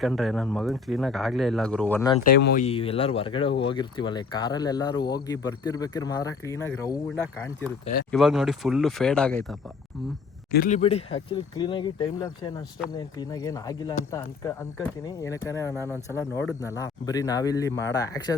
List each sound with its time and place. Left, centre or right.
0.0 s speech: centre
2.1 s speech: left
2.6 s speech: left
8.1 s speech: centre
10.5 s speech: left; by 15.7 s centre
15.7 s speech: centre
16.1 s speech: centre